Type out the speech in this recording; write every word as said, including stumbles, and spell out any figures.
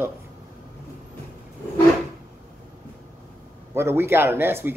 But the week after next week.